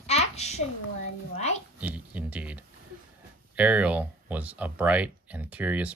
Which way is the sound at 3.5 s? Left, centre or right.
Centre.